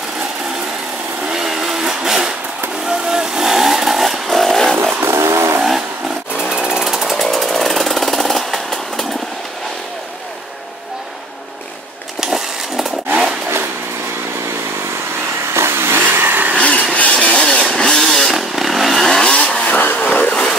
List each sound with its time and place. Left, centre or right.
1.3 s blender: centre
2.8 s vehicle: centre
5.0 s vehicle: right
5.6 s vehicle: centre
6.5 s jackhammer: centre
6.8 s jackhammer: centre
12.2 s chainsaw: centre
15.6 s vehicle: right
16.1 s vehicle: right
16.5 s vehicle: left
17.5 s vehicle: centre
18.3 s chainsaw: centre
19.2 s vehicle: left